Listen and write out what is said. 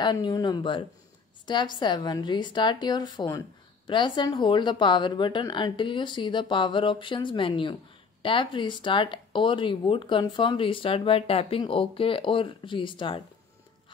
A new number. Step 7. Restart your phone. Press and hold the power button until you see the power options menu. Tap restart or reboot. Confirm restart by tapping OK or restart.